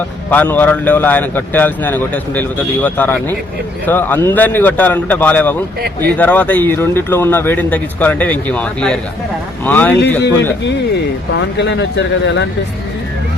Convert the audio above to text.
Pan world level ఆయన కొట్టాల్సింది ఆయన కొట్టేసుకుంటూ వెళ్ళిపోతాడు యువతరాన్ని. సో అందరినీ కొట్టాలనుకుంటే బాలయ్య బాబు. ఈ తర్వాత ఈ రెండిట్లో ఉన్న వేడిని తగ్గించుకోవాలంటే వెంకీ మామ క్లియర్ గా మంచిగా కూల్గా. పవన్ కళ్యాణ్ వచ్చారు కదా, ఎలా అనిపిస్తుంది?